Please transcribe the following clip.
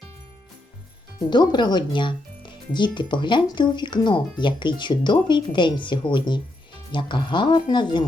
Доброго дня! Діти, погляньте у вікно, який чудовий день сьогодні, яка гарна зима.